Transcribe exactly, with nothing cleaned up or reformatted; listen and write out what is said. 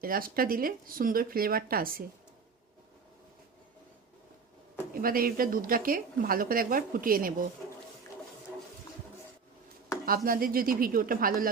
এলাচটা দিলে সুন্দর ফ্লেভারটা আসে। এবারে এটা দুধটাকে ভালো করে একবার ফুটিয়ে নেব। আপনাদের যদি ভিডিওটা ভালো লাগে।